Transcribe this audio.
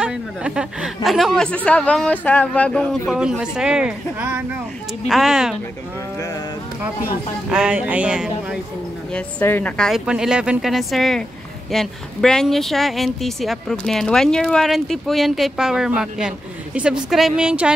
Ano masasabi mo sa bagong phone mo, sir? Ah, ano? Ah. Happy. Ay, ayan. Bagong iPhone na. Yes, sir. Naka-iPhone 11 ka na, sir. Yan. Brand new siya. NTC approved na yan. 1 year warranty po yan kay Power Mac yan. I-subscribe mo yung channel.